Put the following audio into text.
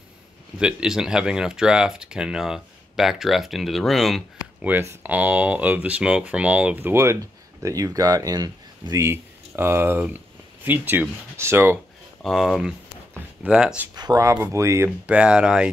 that isn't having enough draft can backdraft into the room with all of the smoke from all of the wood that you've got in the feed tube. So that's probably a bad idea.